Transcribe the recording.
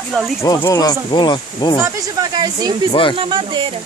Vamos lá, vamos lá, vamos lá. Sobe devagarzinho, pisando na madeira.